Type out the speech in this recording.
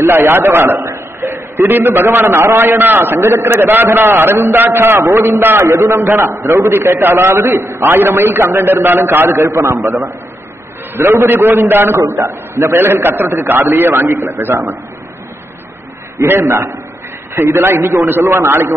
எல்லா யாதவாளர். திடீர்னு பகவான நாராயணா சங்கசக்கர கதாதரா அரவிந்தாட்சா கோவிந்தா யதுநந்தனா. திரௌபதி கேட்டாலாவது 1000 மைலுக்கு அங்கண்ட இருந்தாலும் காது கேட்பனாம் பகவான். திரௌபதி கோவிந்தான்னு கூப்பிட்டார். இந்த பயல்கள் கத்துறதுக்கு காதுலயே வாங்கிக்கல பேசாம. ஏன்னா இதெல்லாம் இன்னைக்கு ஒண்ணு சொல்லுவான், நாளைக்கு.